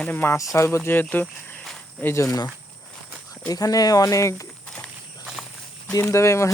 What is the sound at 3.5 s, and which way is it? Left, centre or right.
Speech, left.